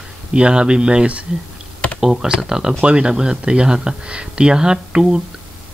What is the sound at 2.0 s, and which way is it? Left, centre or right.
Speech, centre.